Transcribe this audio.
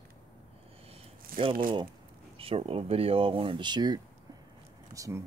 Got a little short little video I wanted to shoot. Some